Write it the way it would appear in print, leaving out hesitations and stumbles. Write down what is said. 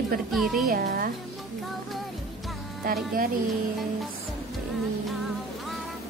Berdiri ya, tarik garis seperti ini.